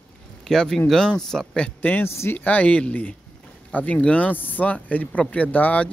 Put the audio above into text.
Que a vingança pertence a ele. A vingança é de propriedade.